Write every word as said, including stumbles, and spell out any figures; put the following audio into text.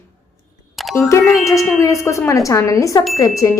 ఇంకెన్నో interesting videos కోసం మన ఛానల్ని సబ్స్క్రైబ్ చేయండి.